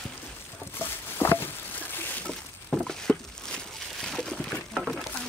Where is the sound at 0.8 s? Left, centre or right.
Left.